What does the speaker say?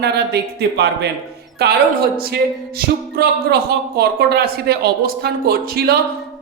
আপনারা দেখতে পারবেন। কারণ হচ্ছে শুক্র গ্রহ কর্কট রাশিতে অবস্থান করছিল।